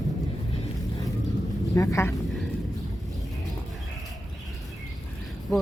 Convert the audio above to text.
นะคะ